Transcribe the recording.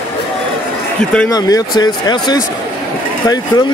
Que treinamentos é esse? Essas tá entrando.